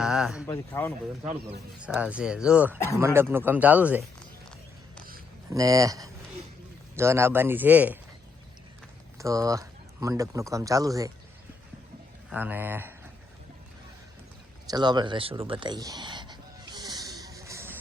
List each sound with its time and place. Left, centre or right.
0.0 s speech: centre
1.3 s speech: right
1.8 s speech: centre
2.7 s speech: centre
3.0 s speech: centre
5.5 s a man's voice: centre
9.1 s speech: centre
12.3 s speech: centre
14.7 s a sound: centre